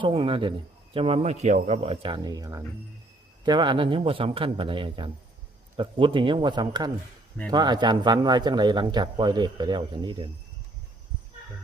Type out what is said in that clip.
ส่งนะเดี๋ยวนี้จะมาเกี่ยวกับอาจารย์นี่ขนาดนี้ แต่ว่าอันนั้นยังบ่สำคัญปานใดอาจารย์ ตะกรุดนี่ยังบ่สำคัญ แม่น เพราะอาจารย์ฝันไว้จังไดหลังจากปล่อยเลขไปแล้วจังนี้เดี๋ยวนี้